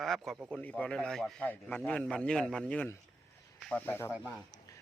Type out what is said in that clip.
บ ขอบพระคุณอีพ่อหลาย ปลอดภัย ๆ มันยื่น มันยื่น มันยื่น ค่อยไป นะครับ ค่อยมา